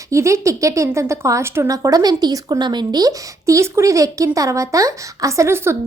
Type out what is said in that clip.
ఇది టికెట్ ఇంతంత కాస్ట్ ఉన్నా కూడా మేము తీసుకున్నామండి. తీసుకుని ఇది ఎక్కిన తర్వాత అసలు.